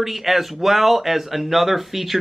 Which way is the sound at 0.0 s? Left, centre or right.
Centre.